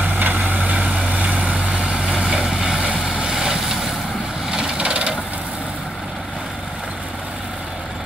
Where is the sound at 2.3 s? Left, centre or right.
Centre.